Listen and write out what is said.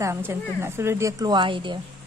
Macam tu, nak suruh dia keluar air dia.